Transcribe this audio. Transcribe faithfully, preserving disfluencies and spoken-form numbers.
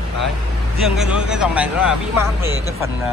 Đấy. Riêng cái cái dòng này nó là mỹ mãn về cái phần.